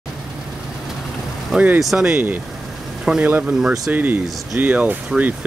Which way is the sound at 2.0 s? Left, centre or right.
Right.